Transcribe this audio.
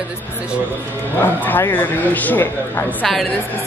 This position. I'm tired of your shit. I'm tired of this position.